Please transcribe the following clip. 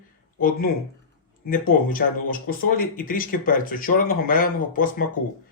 Одну неповну чайну ложку солі і трішки перцю чорного меленого по смаку.